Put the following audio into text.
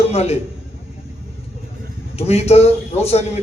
आले. तुम्ही इथं व्यवसायानिमित्त.